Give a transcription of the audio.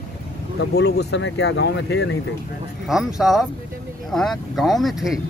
तब वो लोग उस समय क्या गांव में थे या नहीं थे? हम साहब गांव में थे।